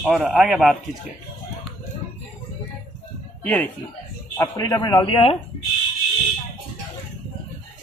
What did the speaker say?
और आ गया बाहर खींच के। ये देखिए अब प्लेट आपने डाल दिया है।